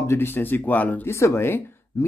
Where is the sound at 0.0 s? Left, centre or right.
Left.